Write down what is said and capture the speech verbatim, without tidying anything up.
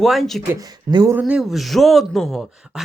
Дуванчики, не уронив жодного. А